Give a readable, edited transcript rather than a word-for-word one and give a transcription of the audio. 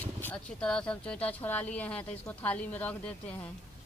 अच्छी तरह से हम चोइटा छोड़ा लिए हैं तो इसको थाली में रख देते हैं।